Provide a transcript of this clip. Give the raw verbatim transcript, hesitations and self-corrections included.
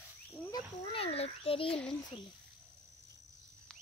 இந்த பூனை எங்களுக்கு தெரியலன்னு சொல்லு.